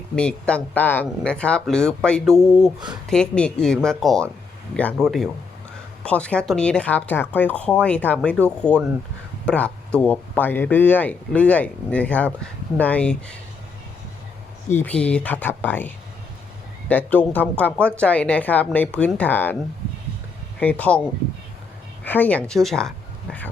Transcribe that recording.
นิคต่างๆนะครับ หรือไปดูเทคนิคอื่นมาก่อนอย่างรวดเร็ว พอดแคสต์ตัวนี้นะครับจะค่อยๆทำให้ทุกคนปรับตัวไปเรื่อยๆเรื่อยๆนะครับใน EP ถัดๆไป แต่จงทำความเข้าใจนะครับในพื้นฐาน ให้ท่อง ให้อย่างเชี่ยวชาญนะครับ